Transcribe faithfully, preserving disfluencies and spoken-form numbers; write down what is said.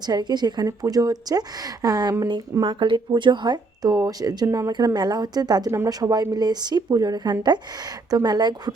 আর কি, সেখানে পুজো হচ্ছে, মানে মা কালীর পুজো হয়, তো সেজন্য আমরা এখানে মেলা হচ্ছে, তার জন্য আমরা সবাই মিলে এসেছি পুজোর এখানটায়। তো মেলায় ঘুরতে।